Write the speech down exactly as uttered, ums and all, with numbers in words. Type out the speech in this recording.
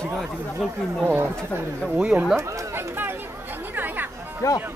지가 지금 먹을 거 있나 어. 쳐다보는 거야. 오이 없나? 야.